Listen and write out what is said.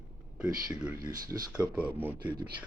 peş şişe göreceksiniz. Kapağı monte edip.